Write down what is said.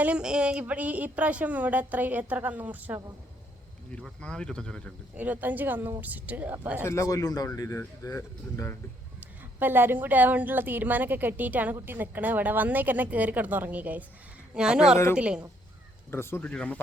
എന്നാലും ഇവിടെ ഇപ്രാവശ്യം ഇവിടെ എത്ര കന്ന് മുറിച്ചപ്പോ? 24, 25 ഉണ്ട്. 25 കന്ന് മുറിച്ചിട്ട്. അപ്പൊ പക്ഷെ എല്ലാ കൊല്ലം ഉണ്ടാവുന്നുണ്ട്, ഇത് ഉണ്ടാവുന്നുണ്ട്. അപ്പൊ എല്ലാരും കൂടി അതുകൊണ്ടുള്ള തീരുമാനമൊക്കെ കെട്ടിയിട്ടാണ് കുട്ടി നിക്കണത്. ഇവിടെ വന്നേക്ക് തന്നെ കയറി കിടന്നുറങ്ങി ഗൈസ്. ഞാനും ഉറക്കത്തിലായിരുന്നു. ഡ്രസ്സും ഇട്ടിട്ട് നമ്മൾ.